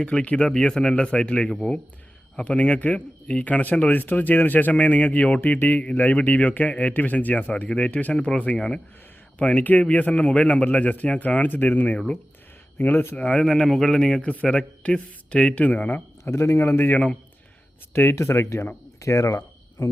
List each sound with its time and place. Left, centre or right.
0.0 s speech: left
5.4 s speech: left; by 8.8 s centre
9.4 s speech: left
12.8 s a man's voice: left
13.1 s speech: left
14.2 s speech: left
16.2 s a man's voice: left
17.9 s speech: left
19.0 s speech: left
19.8 s speech: left